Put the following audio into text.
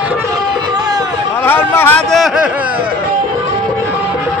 हर हर Mahadev.